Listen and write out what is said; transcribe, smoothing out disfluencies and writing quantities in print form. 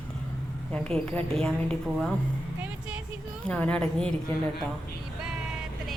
ഞാൻ cake cut ചെയ്യാൻ വേണ്ടി പോവാം. അവൻ അടങ്ങിയിരിക്കുന്നുണ്ട് കേട്ടോ.